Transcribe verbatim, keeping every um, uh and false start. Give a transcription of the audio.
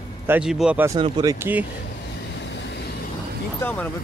Tá de boa passando por aqui. Então, mano, vou